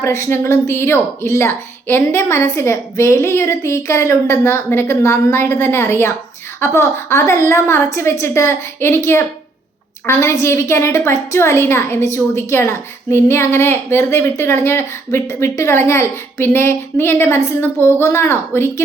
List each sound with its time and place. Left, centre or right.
0.0 s a woman's voice: left